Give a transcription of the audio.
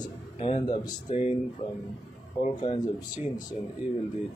And abstain from all kinds of sins and evil deeds.